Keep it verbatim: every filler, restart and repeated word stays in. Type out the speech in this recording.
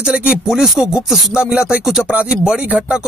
चले कि पुलिस को गुप्त सूचना मिला था कि कुछ अपराधी बड़ी घटना को।